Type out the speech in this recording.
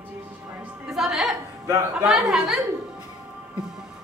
Jesus Christ. Is that it? Am I in heaven?